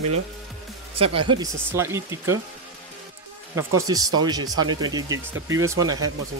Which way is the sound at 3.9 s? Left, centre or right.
Centre.